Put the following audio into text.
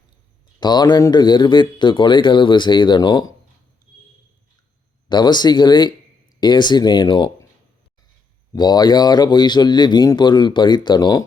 தானென்று கர்வித்து கொலைகளவு செய்தனோ? தவசிகளை ஏசினேனோ? வாயார பொய் சொல்லி வீண்பொருள் பறித்தனோ?